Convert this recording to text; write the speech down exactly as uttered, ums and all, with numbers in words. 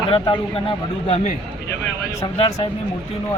પાદરા તાલુકાના વડુ ગામે સરદાર સાહેબની મૂર્તિનું.